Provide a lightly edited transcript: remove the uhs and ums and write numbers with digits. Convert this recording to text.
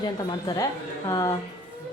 ಅಂತ ಮಾಡ್ತಾರೆ.